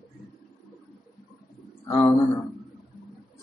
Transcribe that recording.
Oh, no, no.